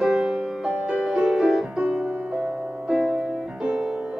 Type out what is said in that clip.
(no speech)